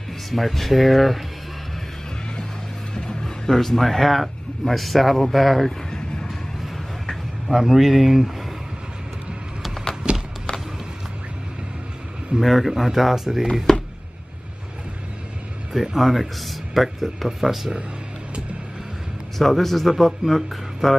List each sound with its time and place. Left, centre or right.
0.3 s speech: centre
2.9 s vehicle: left
3.5 s speech: centre
5.9 s a sound: left
7.4 s speech: centre
10.1 s run: right
12.4 s speech: centre
13.7 s a sound: centre
15.7 s speech: centre
19.3 s speech: centre